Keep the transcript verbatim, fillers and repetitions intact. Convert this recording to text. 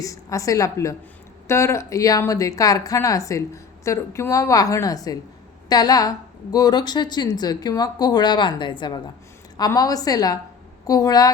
असेल आपलं तर यामध्ये कारखाना असेल तर किंवा वाहन असेल त्याला गोरक्ष चिंच किंवा कोहळा बांधायचा बघा. अमावस्येला कोहळा.